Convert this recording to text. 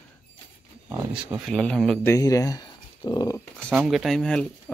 और इसको फ़िलहाल हम लोग दे ही रहे हैं। तो शाम के टाइम है।